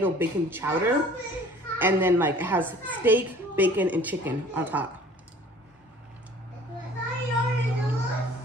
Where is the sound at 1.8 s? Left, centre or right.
Centre.